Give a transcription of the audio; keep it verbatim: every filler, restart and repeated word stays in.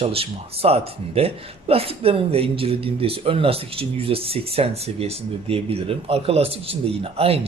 Çalışma saatinde. Lastiklerini de incelediğimde ise ön lastik için yüzde seksen seviyesinde diyebilirim. Arka lastik için de yine aynı.